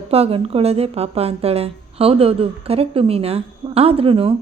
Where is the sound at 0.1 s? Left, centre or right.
Right.